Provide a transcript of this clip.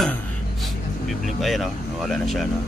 Biblink, ayan oh, wala na siya, no.